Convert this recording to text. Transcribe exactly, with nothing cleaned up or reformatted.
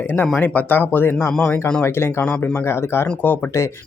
என்ன மணி பத்தாக போகுது, என்ன அம்மாவையும் காணோம் வக்கீலையும் காணோம் அப்படிம்பாங்க. அதுக்கு அருண் கோவப்பட்டு.